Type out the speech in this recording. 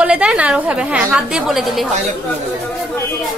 বলে দেন আর ওভাবে, হ্যাঁ হাত দিয়ে বলে দিলেই হবে।